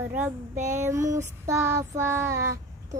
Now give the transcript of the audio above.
রব্বে মুস্তাফা।